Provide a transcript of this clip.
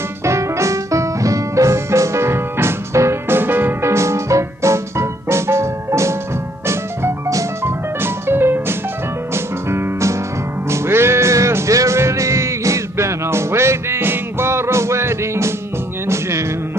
Well, Jerry Lee, he's been a waiting for a wedding in June.